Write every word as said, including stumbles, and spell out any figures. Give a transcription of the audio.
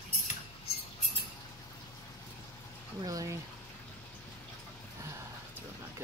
Really? It's really not good.